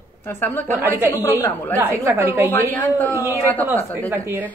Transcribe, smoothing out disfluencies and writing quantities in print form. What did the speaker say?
Înseamnă că nu ai ținut programul, ai ținut exact, adică o variantă ei recunosc, exact, ei.